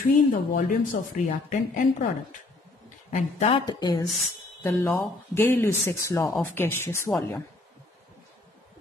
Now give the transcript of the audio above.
Between the volumes of reactant and product. And that is the law, Gay-Lussac's law of gaseous volume.